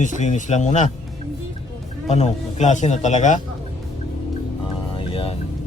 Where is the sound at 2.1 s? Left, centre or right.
Centre.